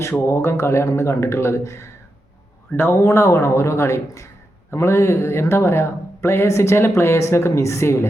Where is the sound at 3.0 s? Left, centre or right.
Left.